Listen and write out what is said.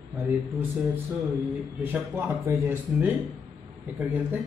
మరి two sides ఈ bishop occupy చేస్తుంది. ఇక్కడికి వెళ్తే.